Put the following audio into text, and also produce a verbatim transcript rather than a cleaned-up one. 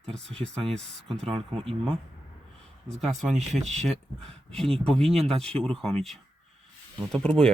Teraz co się stanie z kontrolką I M M O? Zgasła, nie świeci się. Silnik powinien dać się uruchomić. No to próbuję.